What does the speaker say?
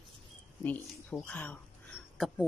นี่พลูคาว กระปุ